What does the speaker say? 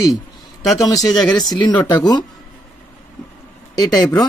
ତା ତମେ ସେ ଜାଗାରେ ସିଲିଣ୍ଡରଟାକୁ ଏ ଟାଇପ୍ର।